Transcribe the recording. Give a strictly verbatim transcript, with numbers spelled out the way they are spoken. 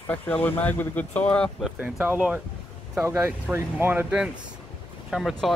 Factory alloy mag with a good tyre, left hand tail light, tailgate, three minor dents, camera type.